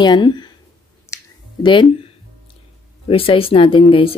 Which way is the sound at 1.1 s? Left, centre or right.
Centre.